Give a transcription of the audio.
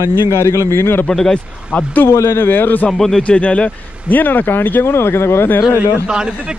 മഞ്ഞും കാര്യങ്ങളും വീണ് കിടപ്പുണ്ട് ഗൈസ്. അതുപോലെ തന്നെ വേറൊരു സംഭവം എന്ന് വെച്ച് കഴിഞ്ഞാൽ നീ എന്നാടാ കാണിക്കാൻ കൊണ്ട് നടക്കുന്നത് കുറെ നേരമല്ലോ. തണുത്തിട്ട്.